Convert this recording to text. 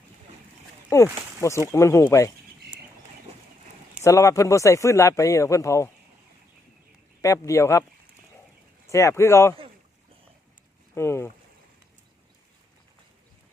อื้อบ่สุกมันหูไป สารวัตรเพิ่นบ่ใส่ฟืนหลายไปนี่หรอกเพิ่นเผา แป๊บเดียวครับ แซ่บคือเก่า